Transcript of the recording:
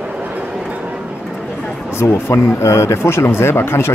So, von der Vorstellung selber kann ich euch